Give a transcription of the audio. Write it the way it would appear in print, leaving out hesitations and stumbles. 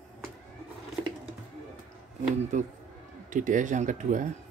Untuk DDS yang kedua.